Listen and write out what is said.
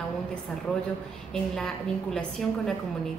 Un desarrollo en la vinculación con la comunidad.